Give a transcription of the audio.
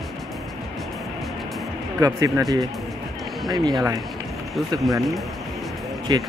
เกือบ10 นาที ไม่มีอะไร รู้สึกเหมือน ฉีด